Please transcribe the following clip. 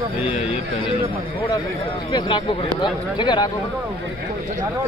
ये पहले नंबर।